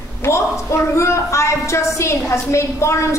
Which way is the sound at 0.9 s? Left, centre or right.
Left.